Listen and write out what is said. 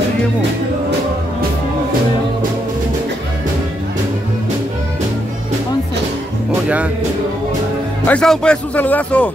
Llevo? 11. Oh, ya. Ahí está, pues, un saludazo.